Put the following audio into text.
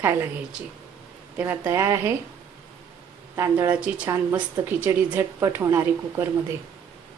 खायला घ्यायची. तेव्हा तयार आहे तांदळाची छान मस्त खिचडी, झटपट होणारी कुकरमध्ये.